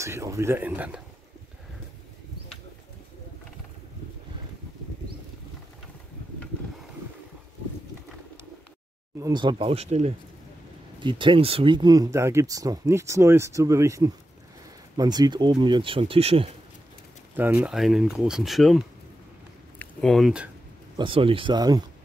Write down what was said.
Sich auch wieder ändern. In unserer Baustelle, die Tensuiten, da gibt es noch nichts Neues zu berichten. Man sieht oben jetzt schon Tische, dann einen großen Schirm und was soll ich sagen?